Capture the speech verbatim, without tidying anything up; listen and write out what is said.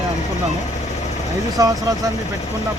అనుకున్నాము. ఐదు సంవత్సరాల సంది పెట్టుకున్న.